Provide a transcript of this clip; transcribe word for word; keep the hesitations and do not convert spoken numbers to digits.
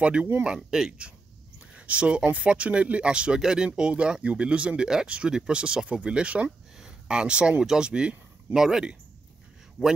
For the woman, age. So unfortunately, as you're getting older, you'll be losing the eggs through the process of ovulation, and some will just be not ready. When